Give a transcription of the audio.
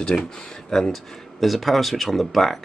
To do. And there's a power switch on the back.